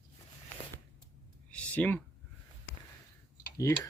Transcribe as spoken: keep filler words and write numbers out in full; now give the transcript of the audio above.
Сім їх.